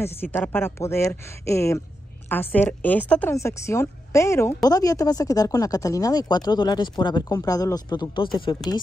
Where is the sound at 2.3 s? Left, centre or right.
Left.